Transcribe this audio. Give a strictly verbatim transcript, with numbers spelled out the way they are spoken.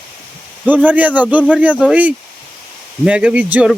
দূর ফারিয়া যাও, দূর ফারিয়া যাও। এই মেঘে জোর।